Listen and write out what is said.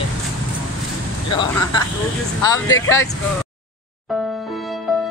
अब देखा इसको।